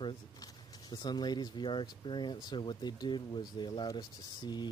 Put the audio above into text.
For the Sunladies VR experience. So what they did was they allowed us to see